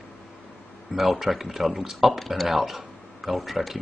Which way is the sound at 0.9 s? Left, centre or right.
Centre.